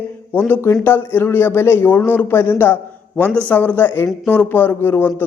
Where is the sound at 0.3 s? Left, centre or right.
Left.